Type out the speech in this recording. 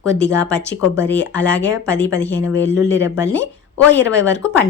కొద్దిగా పచ్చి కొబ్బరి, అలాగే 10-15 వెల్లుల్లి రెబ్బల్ని, ఓ 20 వరకు.